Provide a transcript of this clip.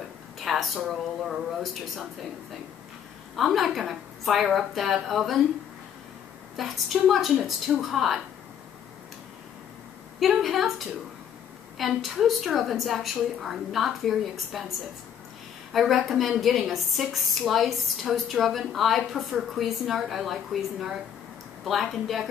A casserole or a roast or something and think, I'm not going to fire up that oven. That's too much and it's too hot. You don't have to. And toaster ovens actually are not very expensive. I recommend getting a 6-slice toaster oven. I prefer Cuisinart. I like Cuisinart. Black & Decker.